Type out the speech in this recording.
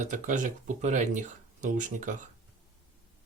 Така ж, як в попередніх наушниках.